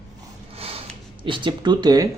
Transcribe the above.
Step 2-তে।